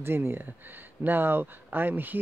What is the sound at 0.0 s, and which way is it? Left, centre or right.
Speech, right.